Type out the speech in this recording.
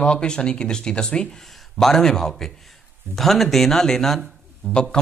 भाव पे, शनि की दृष्टि 10वीं 12वें भाव पे। धन देना लेना।